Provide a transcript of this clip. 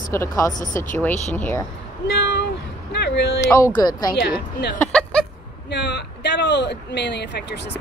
Going to cause the situation here. No, not really. Oh, good. Thank you. No. No, that'll mainly affect your suspension.